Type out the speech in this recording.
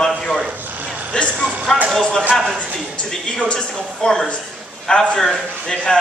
Montefiore. This goof chronicles what happens to the egotistical performers after they've had